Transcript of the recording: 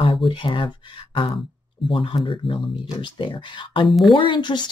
I would have 100 millimeters there. I'm more interested